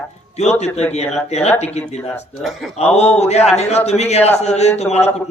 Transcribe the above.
तो तिथं गेला, त्याला तिकीट दिलं असतं. अहो, उद्या अनिलराव तुम्ही गेला असता तरी तुम्हाला कुठं.